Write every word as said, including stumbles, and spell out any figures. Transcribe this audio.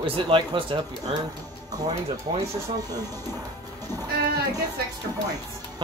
Is it like supposed to help you earn coins or points or something? Uh, I guess extra points.